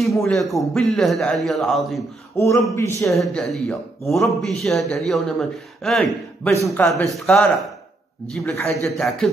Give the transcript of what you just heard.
لكم بالله العلي العظيم، وربي شاهد عليا، وربي شاهد عليا. وأنا ما اي باش تقارع نجيب لك حاجة تاع كذب.